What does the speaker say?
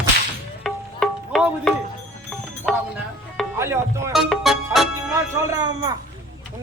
நோவுது. போடா முன்ன. ஆளு அத்தம் சத்தியமா சொல்றேன் அம்மா.